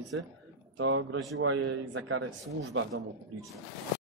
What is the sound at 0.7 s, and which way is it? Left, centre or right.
Speech, right.